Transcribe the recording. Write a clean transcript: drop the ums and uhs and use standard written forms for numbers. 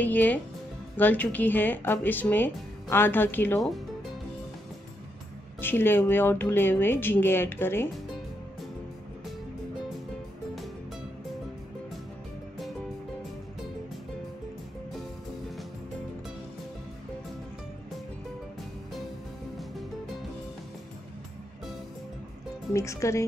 ये गल चुकी है। अब इसमें आधा किलो छिले हुए और धुले हुए झींगे ऐड करें। मिक्स करें।